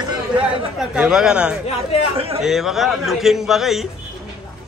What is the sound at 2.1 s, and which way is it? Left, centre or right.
Speech, right.